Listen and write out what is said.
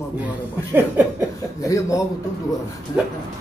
Agora, a partir de agora. Renovo todo ano.